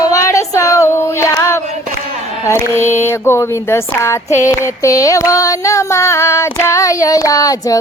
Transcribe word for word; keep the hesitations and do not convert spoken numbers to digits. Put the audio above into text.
વડ સૌ. અરે ગોવિંદ સાથે તે વનમાં જાય આજ.